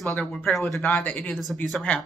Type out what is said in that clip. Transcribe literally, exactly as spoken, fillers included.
Mother would apparently deny that any of this abuse ever happened.